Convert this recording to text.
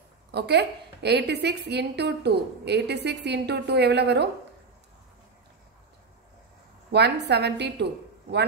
Okay, 86 into 2, 86 into 2 எவ்வளோ வரும்? 172.